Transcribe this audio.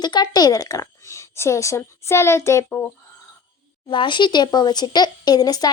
ഇത് കട്ട് ചെയ്തെടുക്കണം. ശേഷം സെലോ ടേപ്പോ വാഷി ടേപ്പോ വെച്ചിട്ട് ഇതിനെ.